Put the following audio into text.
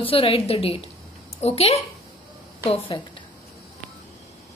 Also write the date. Okay? Perfect.